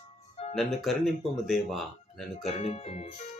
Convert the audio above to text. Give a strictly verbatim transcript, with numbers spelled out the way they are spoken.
నన్ను కరుణింపుము దేవా, నన్ను కరుణింపుము.